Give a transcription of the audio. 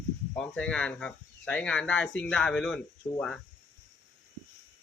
พร้อมใช้งานครับ ใช้งานได้ซิ่งได้วัยรุ่น ชัวร์